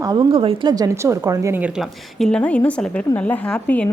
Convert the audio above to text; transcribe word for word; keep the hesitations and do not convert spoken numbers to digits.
அவங்க வயிற்றில் ஜனிச்ச ஒரு குழந்தையா நீங்கள் இருக்கலாம். இல்லைனா இன்னும் சில பேருக்கு நல்ல ஹாப்பி.